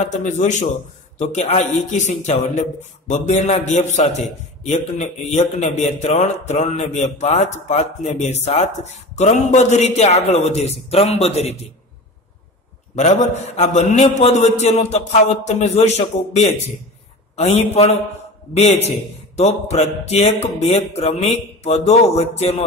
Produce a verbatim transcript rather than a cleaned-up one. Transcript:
તમે જોઈશો તો કે આ એકી સંખ્યાઓ એટલે બબ્બેના ગેપ સાથે એક ને એક ને બે ત્રણ, ત્રણ ને બે પાંચ, પાંચ ને બે સાત, ક્રમબદ્ધ રીતે આગળ વધે છે, ક્રમબદ્ધ રીતે, બરાબર. આ બંને પદ વચ્ચેનો તફાવત તમે જોઈ શકો બે છે, અહીં પણ બે છે. તો પ્રત્યેક બે ક્રમિક પદો વચ્ચેનો